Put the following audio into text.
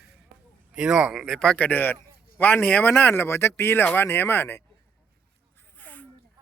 พี่น้องได้ปลากระเดิดหว่านแหมานานแล้วบ่จักปีแล้วหว่านแหมาเนี่ย